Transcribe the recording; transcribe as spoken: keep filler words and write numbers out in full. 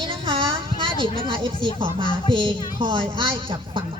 นี่นะคะผ้าดิบนะคะ เอฟ ซี ขอมาเพลงคอยอ้ายกับฝั่ง